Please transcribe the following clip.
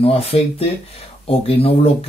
No afecte o que no bloquee.